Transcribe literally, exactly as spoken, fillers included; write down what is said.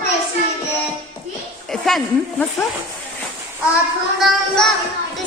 Kardeş miydi? Efendim, nasıl? Altından da.